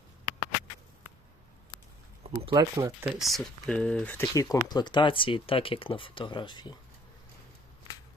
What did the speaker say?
Комплект в такій комплектації, так як на фотографії.